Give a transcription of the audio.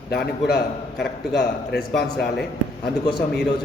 దానికి కూడా కరెక్ట్గా రెస్పాన్స్ రాలే. అందుకోసం ఈరోజు.